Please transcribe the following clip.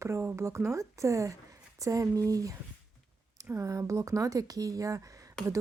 Про блокнот. Це мій блокнот, який я веду.